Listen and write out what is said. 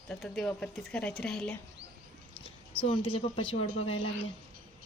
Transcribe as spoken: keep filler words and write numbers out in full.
तर आता देवापत्तीच करायची राहिल्या. सोन तिच्या पप्पाची वाट बघायला लागल्या.